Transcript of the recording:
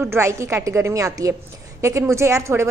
Dry की category में आती है। लेकिन मुझे यार थोड़े।